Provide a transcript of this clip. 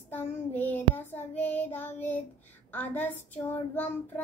तं वेद स वेदवित्। अधश्चोर्ध्वं।